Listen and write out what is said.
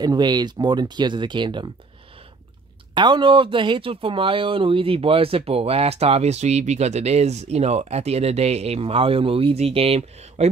and Rage more than Tears of the Kingdom. I don't know if the hatred for Mario and Luigi Battleship will last, obviously, because it is, you know, at the end of the day, a Mario and Luigi game. Like,